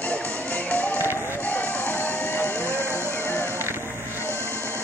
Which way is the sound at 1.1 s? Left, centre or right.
Left.